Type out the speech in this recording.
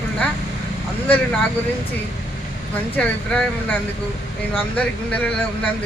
అందరూ నా గురించి మంచి అభిప్రాయం ఉన్నందుకు, నేను అందరి గుండెలలో ఉన్నందుకు.